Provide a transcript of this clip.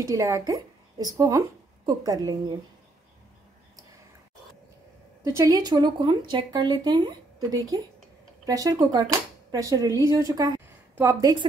सीटी लगाकर इसको हम कुक कर लेंगे। तो चलिए छोलों को हम चेक कर लेते हैं। तो देखिए प्रेशर कुकर का प्रेशर रिलीज हो चुका है। तो आप देख सकते